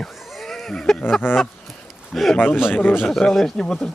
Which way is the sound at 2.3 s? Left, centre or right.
Left.